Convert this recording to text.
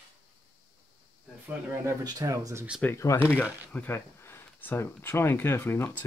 They're floating around average towels as we speak. Right, here we go. Okay, so trying carefully not to.